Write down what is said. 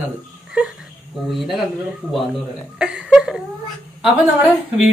കോയിനെ കണ്ടിട്ട് പോവാന്ന് പറയണേ. അപ്പൊ നമ്മുടെ.